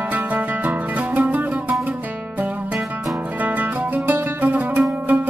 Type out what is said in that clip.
(no speech)